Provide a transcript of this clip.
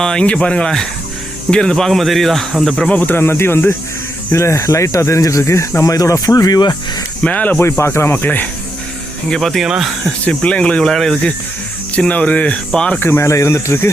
இங்கே பாருங்களேன், இங்கேருந்து பார்க்கும்போது தெரியுதா அந்த பிரம்மபுத்திரா நதி வந்து இதில் லைட்டாக தெரிஞ்சிட்ருக்கு. நம்ம இதோட ஃபுல் வியூவை மேலே போய் பார்க்கலாம் மக்களே. இங்கே பார்த்தீங்கன்னா பிள்ளைங்களுக்கு விளையாடுறதுக்கு சின்ன ஒரு பார்க்கு மேலே இருந்துகிட்ருக்கு.